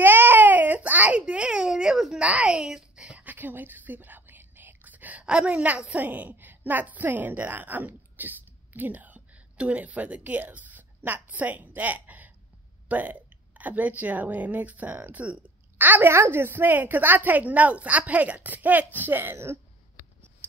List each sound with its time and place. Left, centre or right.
0.0 s baby cry: right; by 2.1 s centre
2.1 s a sound: centre
3.2 s whispering: right
5.9 s a woman's voice: right